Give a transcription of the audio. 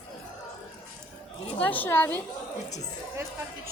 Bu kaç lira abi? 300.